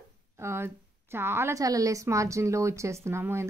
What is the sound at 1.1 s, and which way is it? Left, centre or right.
Speech, right.